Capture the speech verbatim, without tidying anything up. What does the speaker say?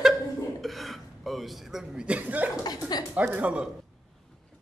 Oh shit, let me. Okay, hold up.